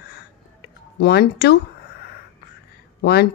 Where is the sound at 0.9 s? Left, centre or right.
Left.